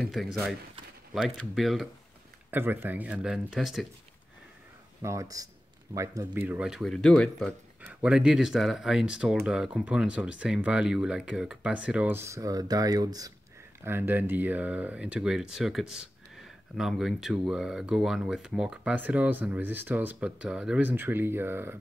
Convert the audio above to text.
Things. I like to build everything and then test it. Now it might not be the right way to do it, but what I did is that I installed components of the same value, like capacitors, diodes, and then the integrated circuits. Now I'm going to go on with more capacitors and resistors, but there isn't really